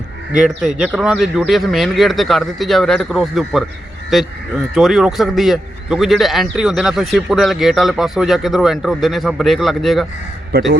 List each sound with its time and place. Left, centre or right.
0.4 s a man's voice: centre
10.5 s speech: right